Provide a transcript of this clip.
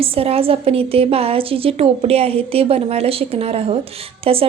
तर आज आपण इथे बाळाची जी टोपडी आहे ते बनवायला शिकणार आहोत. त्यासाठी.